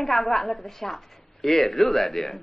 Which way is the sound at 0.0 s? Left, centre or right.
Centre.